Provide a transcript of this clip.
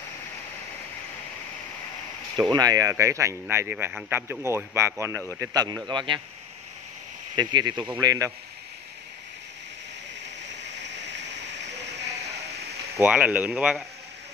Chỗ này, cái sảnh này thì phải hàng trăm chỗ ngồi và còn ở trên tầng nữa các bác nhé. Trên kia thì tôi không lên đâu. Quá là lớn các bác ạ.